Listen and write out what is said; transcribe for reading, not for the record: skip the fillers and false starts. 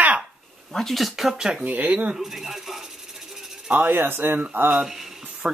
Ow! Why'd you just cup check me, Aiden? Ah, yes, and,